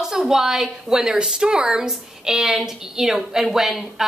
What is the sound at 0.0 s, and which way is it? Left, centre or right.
A woman's voice, centre.